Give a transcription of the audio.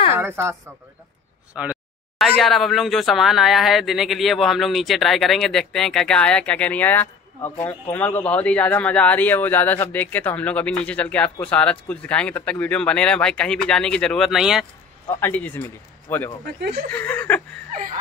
750 का बेटा। यार अब हम लोग जो सामान आया है देने के लिए वो हम लोग नीचे ट्राई करेंगे, देखते हैं क्या क्या आया क्या क्या नहीं आया। और कोमल को बहुत ही ज़्यादा मज़ा आ रही है वो ज़्यादा सब देख के, तो हम लोग अभी नीचे चल के आपको सारा कुछ दिखाएंगे। तब तक वीडियो में बने रहें भाई, कहीं भी जाने की ज़रूरत नहीं है। और आंटी जी से मिलिए, वो देखो।